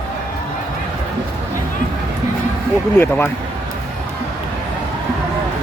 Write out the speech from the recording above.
โอ้คือมือแต่ว่า